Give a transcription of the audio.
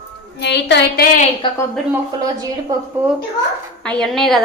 నెయ్యితో అయితే ఇంకా కొబ్బరి ముక్కలు, జీడిపప్పు అవి ఉన్నాయి కదా.